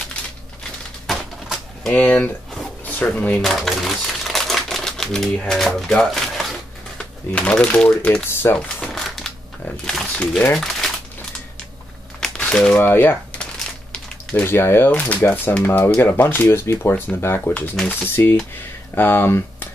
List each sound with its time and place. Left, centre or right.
1.9 s speech: centre
3.4 s typewriter: centre
7.3 s speech: centre
8.1 s speech: left
8.8 s a sound: centre
9.8 s speech: centre
12.2 s crumpling: centre
12.8 s speech: left
14.4 s speech: left
14.9 s speech: centre